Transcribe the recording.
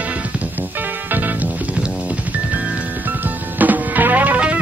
(no speech)